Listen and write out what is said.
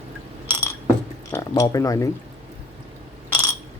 เบาไปหน่อยนึง